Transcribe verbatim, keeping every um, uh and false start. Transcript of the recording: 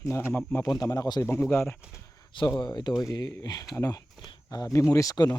Na ma- mapunta man ako sa ibang lugar. So ito eh, ano, ah, memories ko, no.